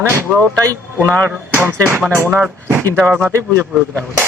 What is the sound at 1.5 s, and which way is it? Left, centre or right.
Speech, right.